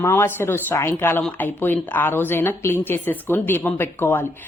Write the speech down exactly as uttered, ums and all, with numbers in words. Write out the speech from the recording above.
అమావాస్య రోజు సాయంకాలం అయిపోయిన ఆ రోజైనా క్లీన్ చేసేసుకొని దీపం పెట్టుకోవాలి.